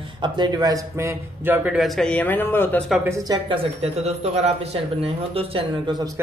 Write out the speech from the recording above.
अपने डिवाइस में जो आपके डिवाइस का EMI number होता है उसको आप कैसे चेक कर सकते हैं। तो दोस्तों अगर आप इस चैनल पर नए हो तो इस चैनल को सब्सक्राइब।